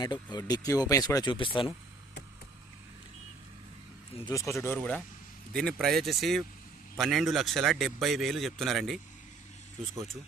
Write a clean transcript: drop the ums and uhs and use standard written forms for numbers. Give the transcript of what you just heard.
Dicky opens కూడా చూపిస్తాను, చూసుకోవచ్చు డోర్ కూడా. దీని ప్రైస్ వచ్చేసి 12,70,000 చెప్తున్నారండి, చూసుకోవచ్చు.